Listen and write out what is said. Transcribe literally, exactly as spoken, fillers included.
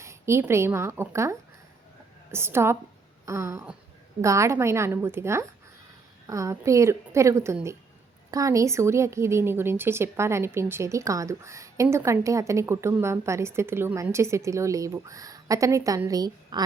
ఈ ప్రేమ ఒక స్టాప్ గాఢమైన అనుభూతిగా పేరు పెరుగుతుంది. కానీ సూర్యకి దీని గురించి చెప్పాలనిపించేది కాదు. ఎందుకంటే అతని కుటుంబం పరిస్థితులు మంచి స్థితిలో లేవు. అతని తండ్రి.